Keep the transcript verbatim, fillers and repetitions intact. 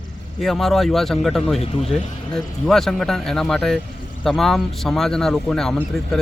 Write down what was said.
એ અમારો આ યુવા સંગઠનનો હેતુ છે અને યુવા સંગઠન એના માટે તમામ સમાજના લોકોને આમંત્રિત કરે.